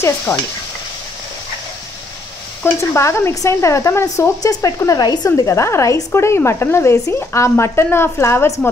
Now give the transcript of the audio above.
చేసుకోవాలి. కొంచెం బాగా మిక్స్ అయిన తర్వాత మనం సోక్ చేసి పెట్టుకున్న రైస్ ఉంది కదా, రైస్ కూడా ఈ మటన్లో వేసి ఆ మటన్ ఫ్లేవర్స్.